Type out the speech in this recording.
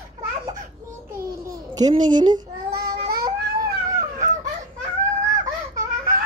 કેમ નહીં ગયેલી?